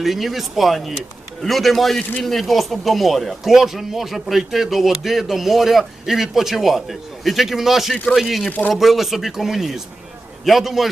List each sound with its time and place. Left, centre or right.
0.0 s speech: centre
2.0 s speech: centre
2.2 s speech: centre
8.4 s speech: centre
8.7 s speech: centre